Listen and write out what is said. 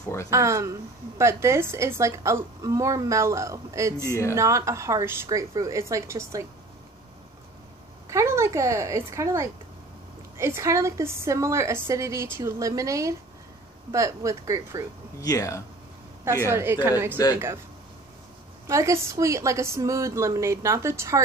I think. But this is like a more mellow. It's not a harsh grapefruit. It's like just like kind of like a, it's kind of like the similar acidity to lemonade, but with grapefruit. Yeah. That's what it kind of makes you think of. Like a sweet, like a smooth lemonade, not the tart.